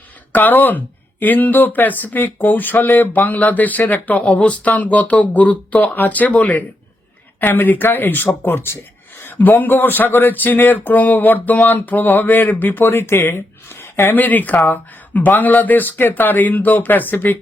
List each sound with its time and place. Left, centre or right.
0.3 s speech: left